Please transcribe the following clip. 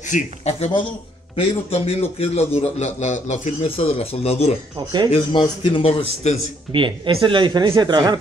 Sí, acabado, pero también lo que es la firmeza de la soldadura. Ok. Es más, tiene más resistencia. Bien, esa es la diferencia de trabajar.